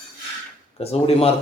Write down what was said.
कसं उडी मार.